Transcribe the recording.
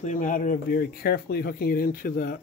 A matter of very carefully hooking it into the